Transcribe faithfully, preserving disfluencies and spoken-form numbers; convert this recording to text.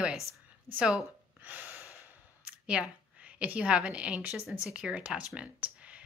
Anyways, so yeah, if you have an anxious and secure attachment.